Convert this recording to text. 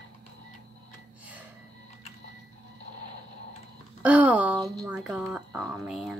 Oh my god. Oh man.